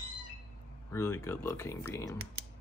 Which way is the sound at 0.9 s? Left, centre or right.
Centre.